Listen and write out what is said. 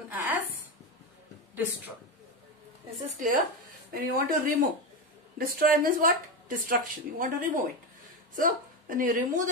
As destroy. This is clear? When you want to remove, destroy means what? Destruction. You want to remove it. So when you remove the